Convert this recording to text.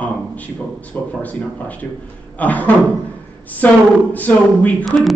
She spoke Farsi, not Pashtu. So we couldn't.